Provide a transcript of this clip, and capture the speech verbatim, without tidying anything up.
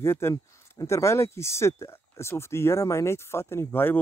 Weet, en, en terwyl ek hier sit, asof die Here my net vat in die Bybel.